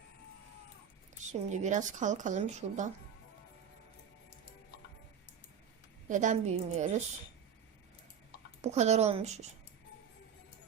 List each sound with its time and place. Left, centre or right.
1.3 s speech: right
6.1 s speech: right
8.6 s speech: right